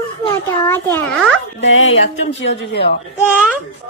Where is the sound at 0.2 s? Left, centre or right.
Centre.